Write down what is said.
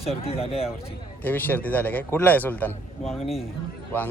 शर्ती झाल्या यावर्षी. 23 शर्ती झाल्या काय? कुठला आहे सुलतान? वांगणी. वांग.